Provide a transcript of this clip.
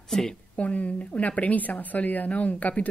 Sí. Una premisa más sólida, ¿no? Un capítulo.